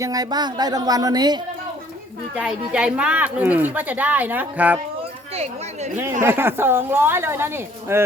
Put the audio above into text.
ยังไงบ้างได้รางวัลวันนี้ ดีใจดีใจมากเลยไม่คิดว่าจะได้นะ ครับ เก่งมากเลย นี่ได้ตั้ง200เลยนะนี่ เอ